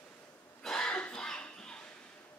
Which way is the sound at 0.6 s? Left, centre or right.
Centre.